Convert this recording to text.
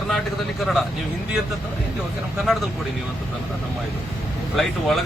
ಕರ್ನಾಟಕದಲ್ಲಿ ಕನ್ನಡ. ನೀವು ಹಿಂದಿ ಅಂತಂದ್ರೆ ಹಿಂದಿ ಓಕೆ, ನಮ್ಮ ಕನ್ನಡದಲ್ಲಿ ಕೊಡಿ ನೀವು ಅಂತಂದ್ರೆ ನಮ್ಮ ಇದು ಫ್ಲೈಟ್ ಒಳಗಡೆ.